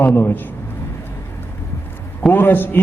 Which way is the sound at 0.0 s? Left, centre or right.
Left.